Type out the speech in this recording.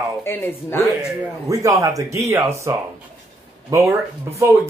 And it's not dry. We gonna have to give y'all some. But before we